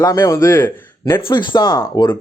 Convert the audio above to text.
எல்லாமே வந்து நெட்ஃப்ளிக்ஸ் தான் ஒரு.